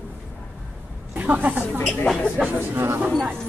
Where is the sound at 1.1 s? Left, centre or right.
Right.